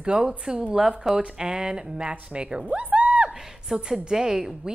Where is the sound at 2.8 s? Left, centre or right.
Right.